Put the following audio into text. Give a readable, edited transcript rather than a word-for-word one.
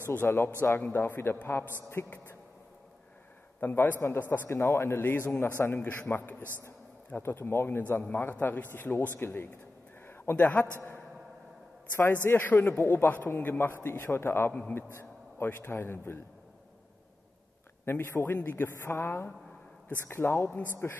So salopp sagen darf, wie der Papst tickt, dann weiß man, dass das genau eine Lesung nach seinem Geschmack ist. Er hat heute Morgen in St. Martha richtig losgelegt. Und er hat zwei sehr schöne Beobachtungen gemacht, die ich heute Abend mit euch teilen will. Nämlich worin die Gefahr des Glaubens besteht.